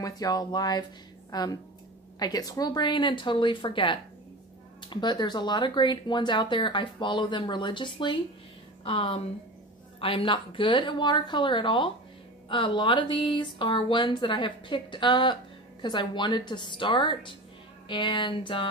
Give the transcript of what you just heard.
With y'all live. I get squirrel brain and totally forget. But there's a lot of great ones out there. I follow them religiously. I am not good at watercolor at all. A lot of these are ones that I have picked up because I wanted to start, and